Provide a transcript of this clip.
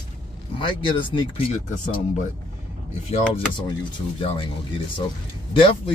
Might get a sneak peek or something, but if y'all just on YouTube, y'all ain't gonna get it. So definitely.